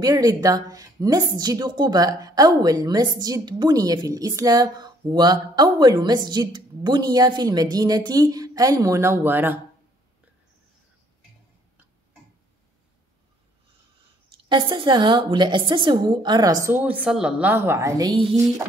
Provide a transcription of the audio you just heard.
بالردة. مسجد قباء أول مسجد بني في الإسلام وأول مسجد بني في المدينة المنورة. أسسها ولا أسسه الرسول صلى الله عليه.